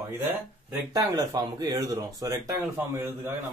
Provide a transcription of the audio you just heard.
இதை ரெக்டாங்குலர் ஃபார்முக்கு எழுதுறோம். So rectangular form எழுதுறதுக்காக நம்ம